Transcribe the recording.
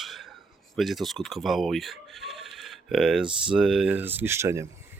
Będzie to skutkowało ich zniszczeniem.